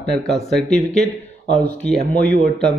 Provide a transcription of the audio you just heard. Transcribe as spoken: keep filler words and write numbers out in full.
का सर्टिफिकेट और उसकी M O U और टर्म।